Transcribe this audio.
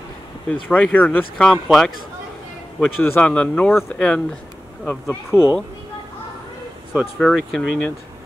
Is right here in this complex, which is on the north end of the pool, so it's very convenient.